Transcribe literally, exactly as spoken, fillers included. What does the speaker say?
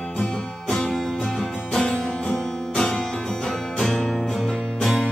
(no speech)